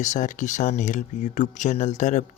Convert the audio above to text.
SR Kisan help YouTube channel તરફથી.